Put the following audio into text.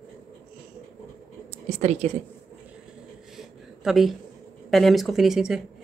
इस तरीके से। तो अभी पहले हम इसको फिनिशिंग से।